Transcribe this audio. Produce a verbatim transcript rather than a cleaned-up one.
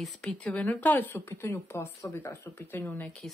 Ispitivano, da li su u pitanju poslovi, da li su u pitanju neki.